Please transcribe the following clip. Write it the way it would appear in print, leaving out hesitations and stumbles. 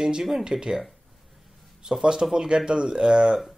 Change event hit here. So first of all, get the